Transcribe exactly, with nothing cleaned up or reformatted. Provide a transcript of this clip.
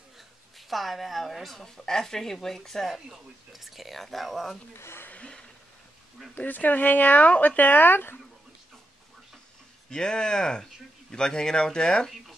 Five hours before, after he wakes up. Just kidding, not that long. We're just gonna hang out with Dad? Yeah. You like hanging out with Dad?